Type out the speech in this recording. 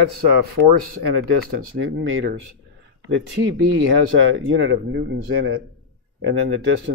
That's a force and a distance, Newton meters. The TB has a unit of newtons in it, and then the distance.